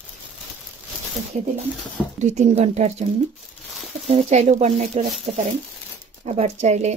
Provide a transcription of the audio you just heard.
রেখে দিলাম 2-3 ঘন্টার জন্য। আপনারা চাইলে ওভারনাইটও রাখতে পারেন, আবার চাইলে।